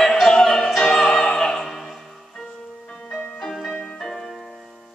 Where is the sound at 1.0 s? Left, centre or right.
Centre.